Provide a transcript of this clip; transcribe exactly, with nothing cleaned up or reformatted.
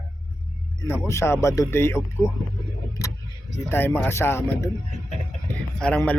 Naku, Sabado day off ko. Hindi tayo makasama dun. Parang